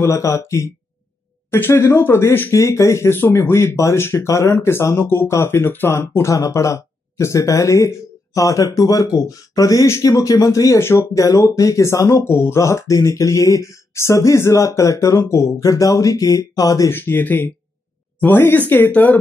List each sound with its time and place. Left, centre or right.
0.0 s speech: left
2.5 s speech: left
10.8 s speech: left
16.9 s speech: left